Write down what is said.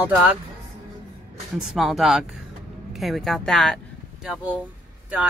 Small dog and small dog. Okay, we got that. Double dot.